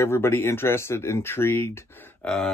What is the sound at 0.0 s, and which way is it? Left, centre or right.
Speech, centre.